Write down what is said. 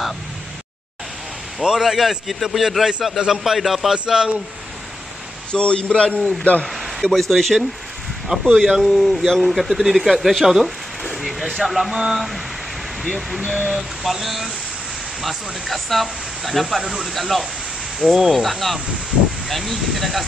Alright guys, kita punya dry sub dah sampai, dah pasang. So Imran dah buat installation. Apa yang kata tadi dekat dry shaft tu? Okay, dry shaft lama, dia punya kepala masuk dekat sub, tak dapat duduk dekat lock. Oh. So, dia tak ngam. Yang ni kita dah.